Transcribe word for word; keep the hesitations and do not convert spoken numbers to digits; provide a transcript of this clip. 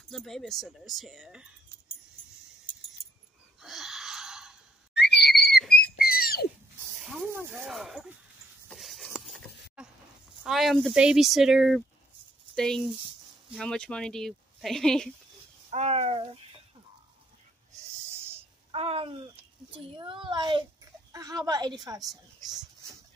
The babysitter's here. Oh my god. I am the babysitter thing. How much money do you pay me? Uh, um, do you like, how about eighty-five cents?